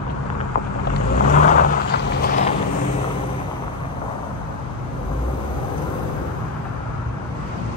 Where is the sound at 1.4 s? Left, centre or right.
Left.